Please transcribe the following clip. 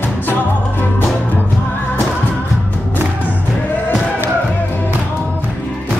Talking.